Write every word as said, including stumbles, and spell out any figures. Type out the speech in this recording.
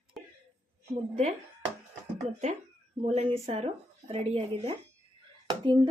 ಮುದ್ದೆ ಮತ್ತು ಮೂಲಂಗಿ ಸಾರು ರೆಡಿಯಾಗಿದೆ. ತಿಂದು.